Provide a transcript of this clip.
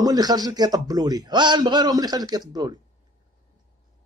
هما اللي خارجين كيطبلوا ليه، المغاربة هما اللي خارجين كيطبلوا ليه.